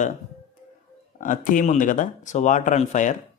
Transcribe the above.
Theme ఉంది కదా, so water and fire.